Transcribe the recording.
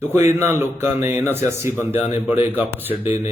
دیکھو، ایہناں لوکاں نے، ایہناں سیاسی بندیاں نے بڑے گپ چھڈے نیں۔